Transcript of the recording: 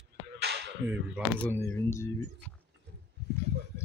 Ibibanza ni ibi ngibi.